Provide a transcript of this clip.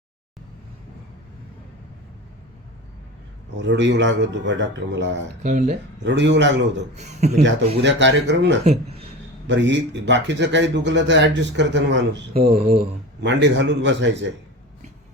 अहो, रडू येऊ लागलं दुपार डॉक्टर मला. काय म्हणले? रडू येऊ लागलं होतं. म्हणजे आता उद्या कार्यक्रम ना, बरं ही बाकीचं काही दुखलं तर ॲडजस्ट करताना माणूस. हो हो. मांडी घालून बसायचंय.